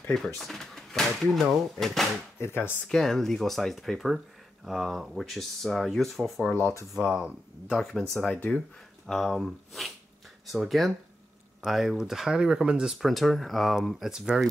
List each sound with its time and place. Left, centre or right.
0.1 s speech: centre
2.4 s speech: left
2.9 s speech: centre
6.6 s speech: right
7.0 s speech: centre
7.7 s speech: centre
9.0 s speech: centre
13.0 s speech: centre